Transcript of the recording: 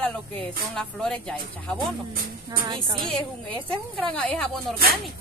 Lo que son las flores ya hechas abono. Y sí, ese es un gran, es abono orgánico.